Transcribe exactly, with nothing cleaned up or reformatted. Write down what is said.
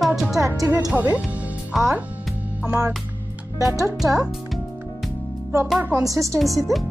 পাউডারটা অ্যাক্টিভেট হবে আর আমার ব্যাটারটা প্রপার কনসিস্টেন্সিতে।